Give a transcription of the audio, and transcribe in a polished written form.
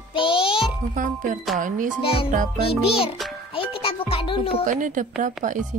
Vampir. Oh, vampir toh. Ini isinya berapa bibir. Nih? Ayo kita buka dulu. Buka ini ada berapa isinya?